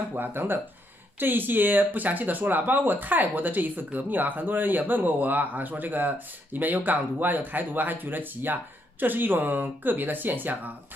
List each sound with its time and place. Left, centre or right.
0.1 s speech: right